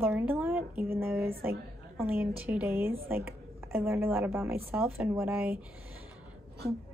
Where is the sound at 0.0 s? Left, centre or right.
Centre.